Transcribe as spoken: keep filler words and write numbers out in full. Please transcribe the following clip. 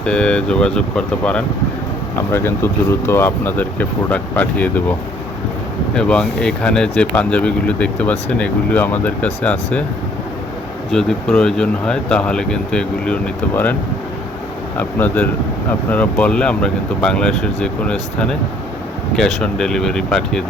যোগাযোগ করতে পারেন, আমরা কিন্তু দ্রুত আপনাদেরকে প্রোডাক্ট পাঠিয়ে দেব। এবং এখানে যে পাঞ্জাবিগুলো দেখতে পাচ্ছেন, এগুলিও আমাদের কাছে আছে। যদি প্রয়োজন হয় তাহলে কিন্তু এগুলিও নিতে পারেন। আপনাদের আপনারা বললে আমরা কিন্তু বাংলাদেশের যে কোনো স্থানে cash on delivery পাঠিয়ে দেব।